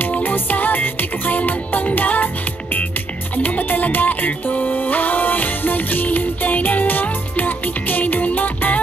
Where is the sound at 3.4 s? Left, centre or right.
Left.